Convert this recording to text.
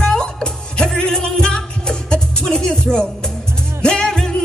Every little knock at 25th row. Mary.